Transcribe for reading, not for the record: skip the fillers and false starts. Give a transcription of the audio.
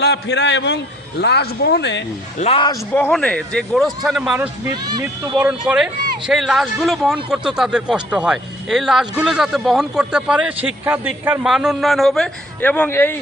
ফেরা এবং লাশ বহনে যে গোরস্থানে মানুষ মৃত্যুবরণ করে সেই লাশগুলো বহন করতে তাদের কষ্ট হয়। এই লাশগুলো যাতে বহন করতে পারে, শিক্ষা দীক্ষার মান উন্নয়ন হবে এবং এই।